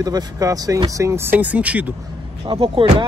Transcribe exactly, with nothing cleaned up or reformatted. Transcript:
Vai ficar sem, sem, sem sentido. Ah, vou acordar.